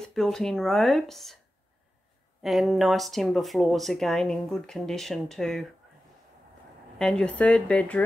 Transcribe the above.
Built-in robes and nice timber floors again in good condition too. And your third bedroom.